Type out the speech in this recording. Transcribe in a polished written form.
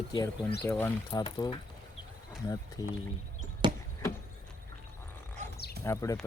અત્યારે કોઈને કહેવાનું થતું નથી. આપણે.